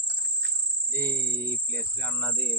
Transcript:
ఈ ప్లేస్లో అన్నది.